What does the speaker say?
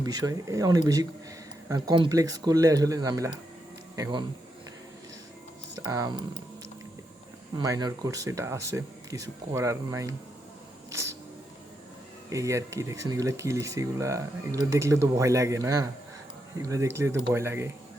বিষয়, এই অনেক বেশি কমপ্লেক্স করলে আসলে ঝামেলা। এখন মাইনর কোর্স এটা আছে, কিছু করার নাই, এই আর কি। দেখছেন এগুলো কি লিখছে, এগুলো দেখলে তো ভয় লাগে না, এগুলো দেখলে তো ভয় লাগে।